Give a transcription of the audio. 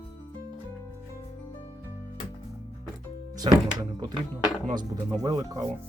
Це нам вже не потрібно. У нас буде нове лекало.